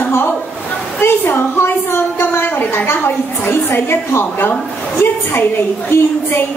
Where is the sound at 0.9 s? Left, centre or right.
Left.